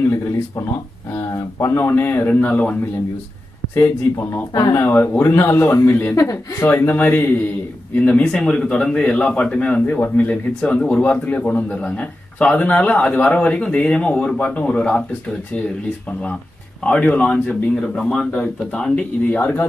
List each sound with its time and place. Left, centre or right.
1.3 s speech: left
3.7 s speech: left
4.7 s speech: left
6.1 s speech: left
6.6 s a man's voice: left
16.8 s a man's voice: centre